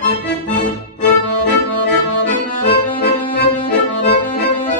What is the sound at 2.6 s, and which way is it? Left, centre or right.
Accordion, left.